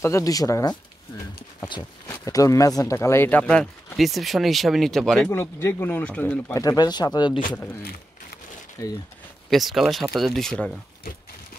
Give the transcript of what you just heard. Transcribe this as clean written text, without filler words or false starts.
7200 টাকা না? আচ্ছা, এটা হলো ম্যাজেন্টা কালার, এটা আপনার রিসেপশন হিসাবে নিতে পারেন, যে কোনো অনুষ্ঠানের জন্য। এটা প্রাইস 7200 টাকা। এই যে পেস্ট কালার 7200 টাকা।